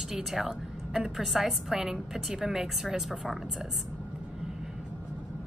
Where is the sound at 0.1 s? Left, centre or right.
Centre.